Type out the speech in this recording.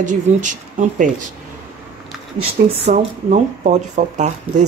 De 20 amperes. Extensão não pode faltar.